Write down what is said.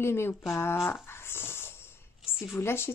L'aimez ou pas, si vous l'achetez.